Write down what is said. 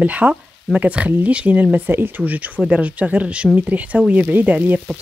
الملحة ما كتخليش لينا المسائل توجد. شوفوا دابا جبتها غير شميت ريحتها وهي بعيدة عليا في.